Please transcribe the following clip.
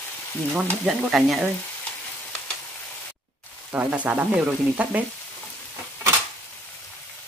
Nhìn ngon hấp dẫn quá cả nhà ơi. Tỏi và sả bám đều rồi thì mình tắt bếp.